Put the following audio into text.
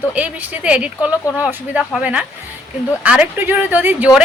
তো এই বৃষ্টিতে এডিট করলেও কোনো অসুবিধা হবে না, কিন্তু আরেকটু জোরে যদি জোরে।